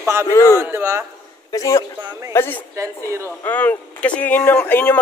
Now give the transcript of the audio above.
Pa kami noon, di ba? Kasi 10-0. Kasi yun yung